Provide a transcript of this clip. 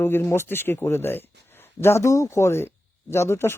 রোগীর মস্তিষ্কে করে দেয়, জাদু করে। জাদুটা।